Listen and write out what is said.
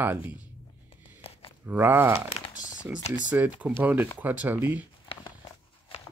Right, since they said compounded quarterly,